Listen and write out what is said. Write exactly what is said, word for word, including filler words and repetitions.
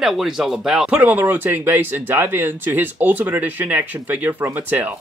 Out what he's all about, put him on the rotating base, and dive into his Ultimate Edition action figure from Mattel.